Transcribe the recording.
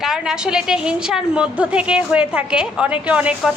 কারণ আসলে এটা হিংসার মধ্য থেকে হয়ে থাকে, অনেকে অনেক কথা।